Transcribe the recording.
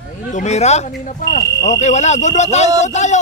Tumira. Okay, wala. Good one tayo, good tayo.